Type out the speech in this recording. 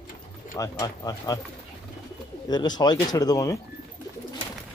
আয় আয় আয় আয়, এদেরকে সবাইকে ছেড়ে দেবো আমি।